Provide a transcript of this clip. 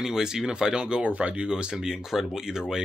Anyways, even if I don't go or if I do go, it's going to be incredible either way.